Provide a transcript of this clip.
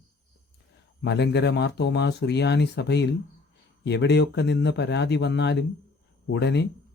മലങ്കര മാർത്തോമാ സുറിയാനി സഭയിൽ എവിടെയൊക്കെ നിന്ന് പരാതി വന്നാലും ഉടനെ